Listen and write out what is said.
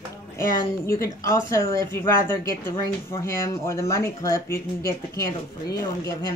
And you could also, if you'd rather get the ring for him or the money clip, you can get the candle for you and give him.